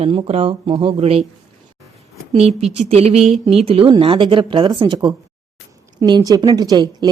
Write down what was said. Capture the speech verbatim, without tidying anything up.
షణ్ముఖరావు మహోగ్రుడై. నీ పిచ్చి తెలివి నీతులు నా దగ్గర ప్రదర్శించకు. నేను చెప్పినట్లు చేయి.